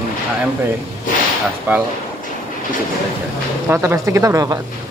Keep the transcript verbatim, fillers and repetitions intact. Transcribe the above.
A M P, aspal, itu aja. Kalau T P S T kita berapa, Pak?